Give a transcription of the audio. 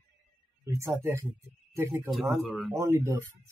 ריצה טכנית, technical run, only barefoot.